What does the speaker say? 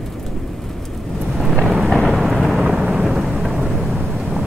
(no speech)